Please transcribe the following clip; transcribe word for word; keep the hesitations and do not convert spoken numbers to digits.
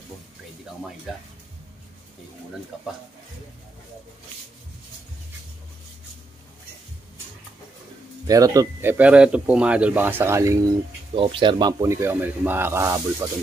Pwede kang mahiga. May unan ka pa. Pero to, eh, pero ito po mga idol, baka sakaling obserbahan po ni Kuya Omel kung makakahabol pa itong.